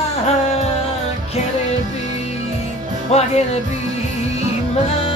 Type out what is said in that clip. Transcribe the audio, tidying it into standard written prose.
Can it be? Why can't it be mine?